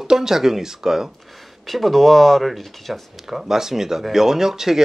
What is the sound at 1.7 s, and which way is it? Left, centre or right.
Speech, centre.